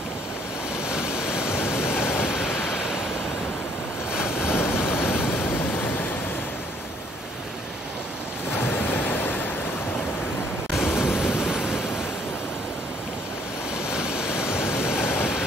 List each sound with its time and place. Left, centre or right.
0.8 s waterfall: centre
1.9 s vehicle: left
2.2 s waves: centre
4.1 s waves: centre
4.4 s vehicle: left
8.5 s waves: left
10.7 s waves: centre
13.8 s waterfall: centre
14.9 s a sound: left